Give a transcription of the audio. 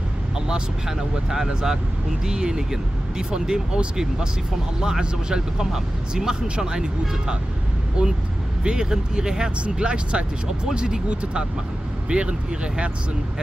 Allah subhanahu wa ta'ala sagt, und diejenigen, die von dem ausgeben, was sie von Allah azza wa jal bekommen haben, sie machen schon eine gute Tat. Und während ihre Herzen gleichzeitig, obwohl sie die gute Tat machen, während ihre Herzen